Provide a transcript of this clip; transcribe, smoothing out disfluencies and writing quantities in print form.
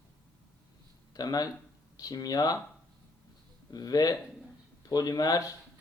Temel kimya ve polimer.